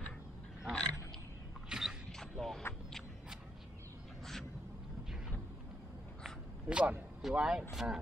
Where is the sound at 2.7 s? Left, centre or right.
Left.